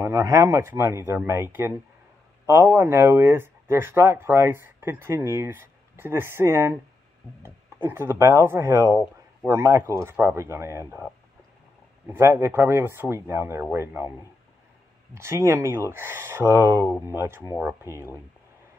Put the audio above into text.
Or how much money they're making. All I know is their stock price continues to descend into the bowels of hell where Michael is probably going to end up. In fact, they probably have a suite down there waiting on me. GME looks so much more appealing.